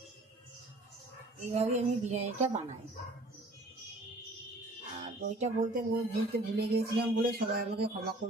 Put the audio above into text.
এইভাবেই আমি বিরিয়ানিটা বানাই। আর দইটা বলতে ভুলে গিয়েছিলাম বলে সবাই আমাকে ক্ষমা করবে।